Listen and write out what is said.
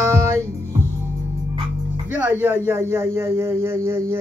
Ya.